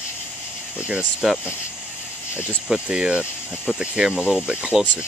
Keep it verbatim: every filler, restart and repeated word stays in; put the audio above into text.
We're gonna stop. I just put the uh, I put the camera a little bit closer.